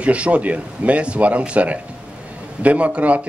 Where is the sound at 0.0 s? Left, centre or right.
Right.